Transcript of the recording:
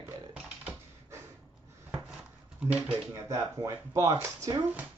Get it. Nitpicking at that point. Box 2.